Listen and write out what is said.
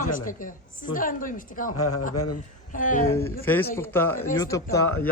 Duymamıştık. Sizden duymuştuk ama. Benim He, Facebook'ta, YouTube'da.